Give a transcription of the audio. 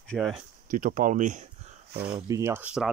Že tyto palmy by nějak.